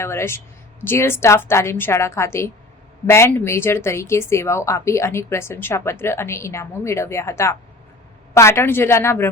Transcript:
વર્ષ jail staff તાલીમ શાળા ખાતે બેન્ડ મેજર તરીકે સેવાઓ આપી અનેક પ્રશંસાપત્ર અને ઇનામો મેળવ્યા હતા. પાટણ જિલ્લાના.